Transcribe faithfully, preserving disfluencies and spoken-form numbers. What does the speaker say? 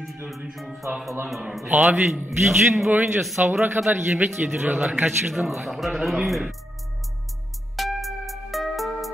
Dördüncü mutfağı falan var orada. Abi bir gün boyunca sahura kadar yemek yediriyorlar. Kaçırdın bak. Sahura kadar bilmiyorum.